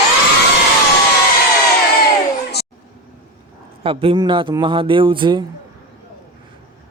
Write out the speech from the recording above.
આ ભીમનાથ મહાદેવ છે.